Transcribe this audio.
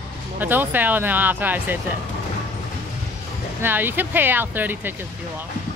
But don't sell now after I said that. Now you can pay out 30 tickets if you want.